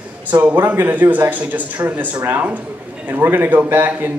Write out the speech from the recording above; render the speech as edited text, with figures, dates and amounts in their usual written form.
So what I'm going to do is actually just turn this around, and we're going to go back in.